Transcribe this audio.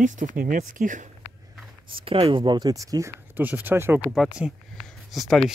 Kolonistów niemieckich z krajów bałtyckich, którzy w czasie okupacji zostali.